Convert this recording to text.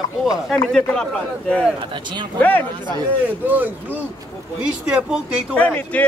Porra. MT pela plateia. Vem, meu 3, 2, 1. Mr. Potato MT.